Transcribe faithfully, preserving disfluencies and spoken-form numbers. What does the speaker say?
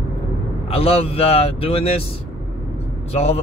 I love uh, doing this. It's all.